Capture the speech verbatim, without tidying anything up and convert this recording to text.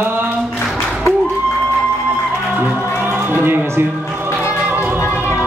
예, 안녕히 가세요.